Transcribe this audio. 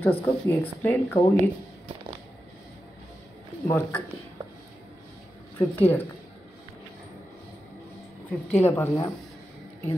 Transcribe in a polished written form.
Microscope, explain how it work. 50ல் இருக்குது. 50ல் பாருங்கள்.